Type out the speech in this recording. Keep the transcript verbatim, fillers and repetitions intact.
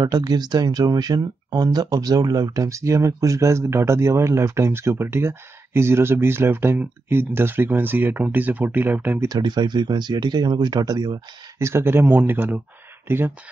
Data gives the information on the observed life times. ये हमें कुछ गाइस डाटा दिया हुआ है लाइफ टाइम्स के ऊपर, ठीक है, कि जीरो से बीस लाइफ टाइम की दस फ्रीक्वेंसी है, ट्वेंटी से forty life time की thirty five frequency है, ठीक है। ये हमें कुछ डाटा दिया हुआ है, इसका कह रहे हैं मोड निकालो, ठीक है।